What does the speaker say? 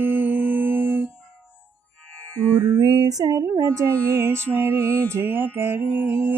ఉర్వీ సర్వజయేశ్వరి జయకరీ.